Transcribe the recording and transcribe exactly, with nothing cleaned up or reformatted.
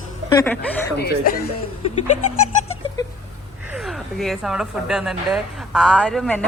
Okay, നമ്മുടെ food വന്നിട്ടുണ്ട്. ആരും എന്നെ.